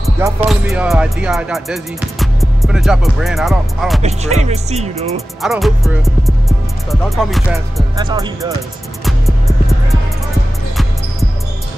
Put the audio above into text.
Y'all follow me at di.desi. I'm gonna drop a brand. I don't hoop for real. Can't even see you though. I don't hoop for real. So don't call me trash. That's all he does.